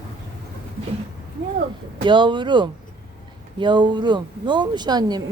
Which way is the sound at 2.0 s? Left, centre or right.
Centre.